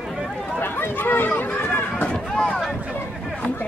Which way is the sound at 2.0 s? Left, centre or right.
Centre.